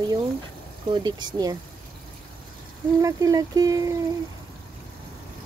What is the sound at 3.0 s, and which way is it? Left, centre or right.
Speech, centre.